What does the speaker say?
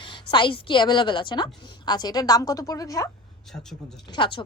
Size কি available আছে না? আচ্ছা, এটার দাম কত পড়বে ভাইয়া? 750 টাকা। 700।